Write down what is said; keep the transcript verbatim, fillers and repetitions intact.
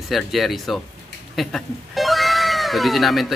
Sir Jerry So. Ayan. So dito namin to.